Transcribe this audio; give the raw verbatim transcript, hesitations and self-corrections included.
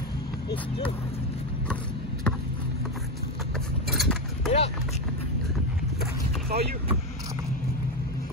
Hey, Joe. Get up. It's all you.